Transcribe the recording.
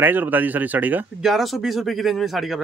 Price और बता दीजिए सर इस साड़ी का। 1120 रुपए की रेंज में साड़ी का।